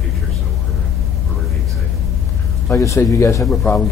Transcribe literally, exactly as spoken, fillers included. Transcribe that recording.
Future, so we're, uh, we're really excited. Like I said, you guys have a problem,